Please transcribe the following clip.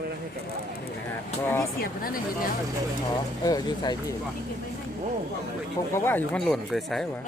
นี่นะฮะก็ ที่เสียบนั่นเลยเห็นแล้ว อ๋อเอออยู่ใส่พี่ ผมก็ว่าอยู่มันหล่นใส่ใส่วะ